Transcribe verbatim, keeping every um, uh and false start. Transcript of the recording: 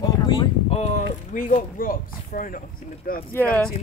Oh, we, oh, we got rocks thrown at us in the dubs. Yeah.